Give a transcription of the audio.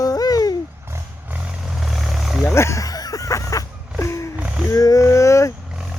ย เสียง เอ้ย